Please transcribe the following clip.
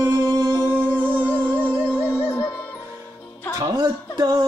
たった。